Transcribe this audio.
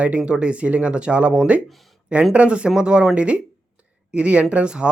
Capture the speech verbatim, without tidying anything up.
Lighting తోటి ceiling అంతా చాలా బాగుంది. ఎంట్రన్స్ సింహద్వారం అండి ఇది. ఇది ఎంట్రన్స్ హాల్.